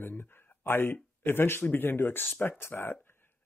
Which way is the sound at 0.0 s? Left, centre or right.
Left.